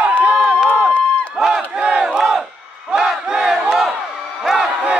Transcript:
박태원! 박태원! 박태원!